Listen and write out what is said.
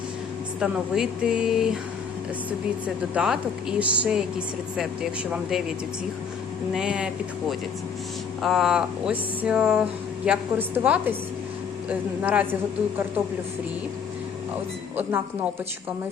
Встановити собі цей додаток і ще якісь рецепти, якщо вам 9 оцих не підходять. А ось як користуватись. Наразі готую картоплю фрі. Ось одна кнопочка. Ми